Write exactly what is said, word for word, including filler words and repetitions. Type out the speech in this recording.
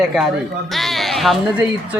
টাকা রে, সামনে যে ঈদ।